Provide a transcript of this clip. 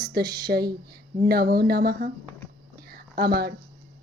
তস্যৈ নমো নমঃ। আমার।